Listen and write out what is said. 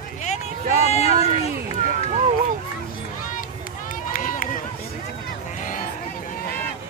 Good job, Leonie.